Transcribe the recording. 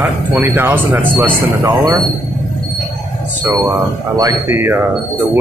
20,000, that's less than a dollar. So I like the